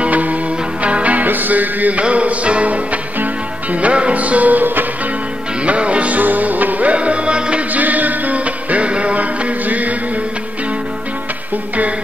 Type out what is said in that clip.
Eu sei que não sou, não sou, não sou. Eu não acredito, eu não acredito. Porque